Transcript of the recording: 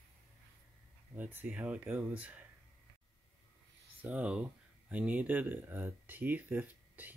Let's see how it goes. So, I needed a T15.